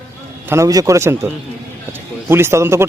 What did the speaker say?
থানা অভিযোগ করেছেন তো? আচ্ছা, পুলিশ তদন্ত করছে?